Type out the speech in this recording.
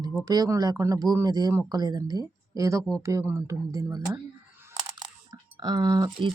ఉపయోగం లేకుండా భూమి మీద ఏ మొక్క లేదండి, ఏదో ఒక ఉపయోగం ఉంటుంది దీనివల్ల. ఈ.